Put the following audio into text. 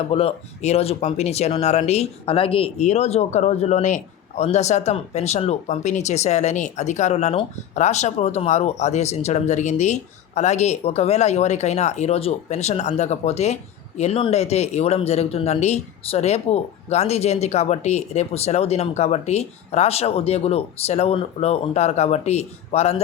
డబ్బులు ఈరోజు పంపిణీ చేయనున్నారండి. అలాగే ఈరోజు ఒక్క రోజులోనే 100% పెన్షన్లు పంపిణీ చేసేయాలని అధికారులను రాష్ట్ర ప్రభుత్వం వారు ఆదేశించడం జరిగింది. అలాగే ఒకవేళ ఎవరికైనా ఈరోజు పెన్షన్ అందకపోతే ఎల్లుండైతే ఇవ్వడం జరుగుతుందండి. సో రేపు గాంధీ జయంతి కాబట్టి, రేపు సెలవు దినం కాబట్టి రాష్ట్ర ఉద్యోగులు సెలవులో ఉంటారు కాబట్టి వారందరూ.